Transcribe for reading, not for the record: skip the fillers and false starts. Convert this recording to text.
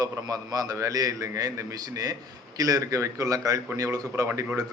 பிரமாதமாக அந்த வேலையே இல்லைங்க. இந்த மிஷினு கீழே இருக்க வைக்கோல்லாம் கலெக்ட் பண்ணி எவ்வளோ சூப்பராக வண்டி லோடு.